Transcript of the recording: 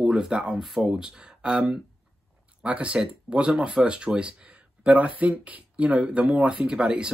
All of that unfolds. Like I said, wasn't my first choice, but I think, you know, the more I think about it, it's